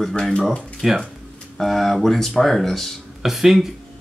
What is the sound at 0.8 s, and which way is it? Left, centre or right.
Speech, centre.